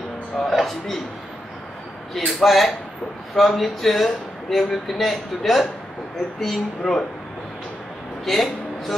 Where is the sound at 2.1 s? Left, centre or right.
Centre.